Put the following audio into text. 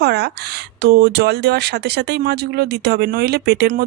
করা। তো জল দেওয়ার সাথে সাথেই মাছগুলো দিতে হবে, নইলে পেটের মধ্যে।